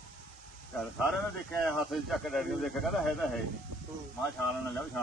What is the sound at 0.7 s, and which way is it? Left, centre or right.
Speech, centre.